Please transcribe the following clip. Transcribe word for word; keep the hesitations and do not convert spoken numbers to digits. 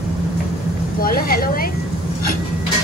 বলো hello guys.